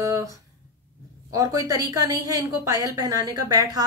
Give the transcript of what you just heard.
और कोई तरीका नहीं है इनको पायल पहनाने का, बैठा।